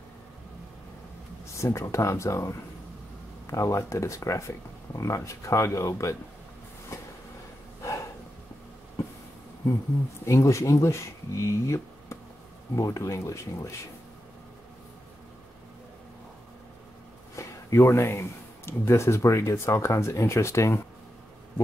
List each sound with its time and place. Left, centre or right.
1.6 s speech: left
10.2 s speech: left
17.4 s a sound: left
18.7 s speech: left